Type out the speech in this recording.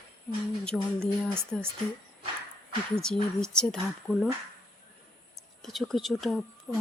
জল দিয়ে আস্তে আস্তে ভিজিয়ে দিচ্ছে ধাপগুলো। কিছু কিছুটা।